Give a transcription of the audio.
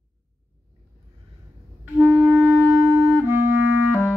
(no speech)